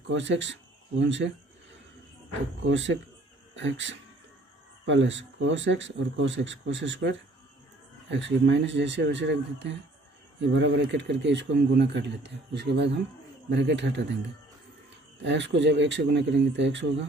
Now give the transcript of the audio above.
Cos x 1 से, तो cosec x plus cos x और cos x cos square x, ये माइनस जैसे वैसे रख देते हैं, ये बड़ा ब्रैकेट करके इसको हम गुना कर लेते हैं, उसके बाद हम ब्रैकेट हटा देंगे। तो एक्स को जब एक्स से गुना करेंगे तो एक्स होगा।